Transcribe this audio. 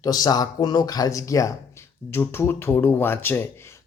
તો સાકુનો ખાલી જગ્યા જૂઠું થોડું વાંચે.